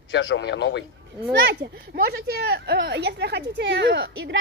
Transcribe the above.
Сейчас же у меня новый. Ну. Кстати, можете, если хотите играть.